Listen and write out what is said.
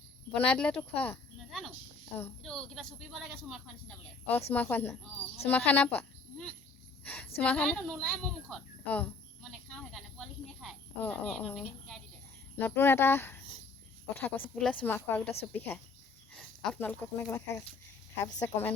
বনাই দিলেতো খোৱা। নাজানো। অঁ। এইটো কিবা চুপিব লাগে, চুমা খোৱা নিচিনা বোলে। অঁ, চুমা খোৱা নিচিনা। চুমা খাই নাই পোৱা? চুমা খাই নাই? নোলায় মোৰ মুখত। অঁ। মই নেখাওঁ, সেইকাৰণে পোৱালিখিনিয়ে খায়। অঁ। বাপেকে শিকাই দিলে। নতুন এটা কথা কৈছে বোলে, চুমা খোৱাকেইটা চুপি খায়। আপোনালোকৰ কোনে কোনে খাই পাইছে কমেণ্ট।